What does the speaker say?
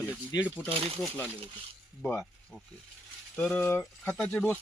1.5 फुटावर एक रोप लावलेलं होतं. बर, ओके. तर खताचे डोस.